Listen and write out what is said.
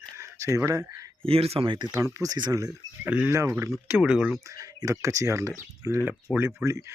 പക്ഷേ ഇവിടെ ഈ ഒരു സമയത്ത് തണുപ്പ് സീസണിൽ എല്ലാ വീടും മിക്ക വീടുകളിലും ഇതൊക്കെ ചെയ്യാറുണ്ട്. നല്ല പൊളി പൊളി.